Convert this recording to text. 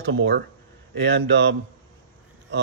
Baltimore, and